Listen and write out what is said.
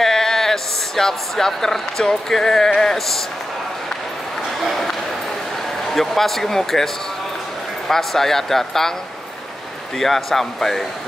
Guys, siap-siap kerja, guys. Ya pas iki mau, guys. Pas saya datang, dia sampai.